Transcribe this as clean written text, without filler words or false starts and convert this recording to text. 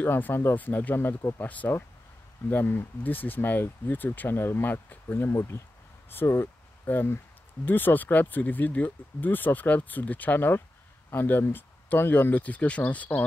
And founder of Nigerian Medical Pastor, and this is my YouTube channel, Mark Onyemobi. So do subscribe to the video, do subscribe to the channel, and turn your notifications on.